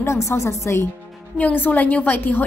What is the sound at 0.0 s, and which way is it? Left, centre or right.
Speech, left.